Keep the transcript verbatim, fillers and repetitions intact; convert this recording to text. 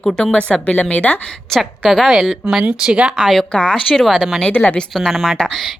కుటుంబ సభ్యుల మీద చక్కగా మంచిగా ఆ యొక్క ఆశీర్వాదం అనేది లభిస్తుందన్నమాట.